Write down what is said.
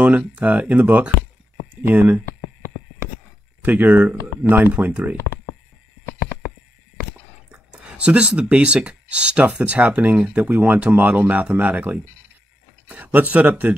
In the book in figure 9.3. So this is the basic stuff that's happening that we want to model mathematically. Let's set up the